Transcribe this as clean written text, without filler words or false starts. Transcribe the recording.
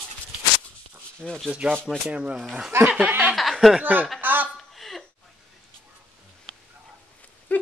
Yeah, just dropped my camera. Drop up.